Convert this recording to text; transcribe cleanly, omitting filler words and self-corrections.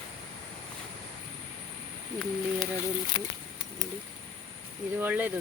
ಇಲ್ಲಿ ಎರಡು ಉಂಟು ನೋಡಿ. ಇದು ಒಳ್ಳೆಯದು.